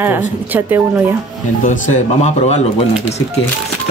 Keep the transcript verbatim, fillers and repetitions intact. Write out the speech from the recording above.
Ah, échate uno ya. Entonces vamos a probarlo. Bueno, dice que